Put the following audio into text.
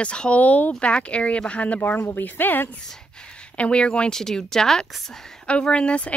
This whole back area behind the barn will be fenced, and we are going to do ducks over in this